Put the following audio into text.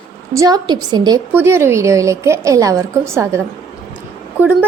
Job ടിപ്സിന്റെ പുതിയൊരു വീഡിയോയിലേക്ക് എല്ലാവർക്കും സ്വാഗതം. കുടുംബ.